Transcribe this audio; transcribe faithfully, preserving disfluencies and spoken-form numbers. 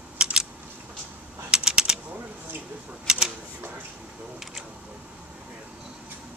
I wonder if it's any different where you actually don't have like hands.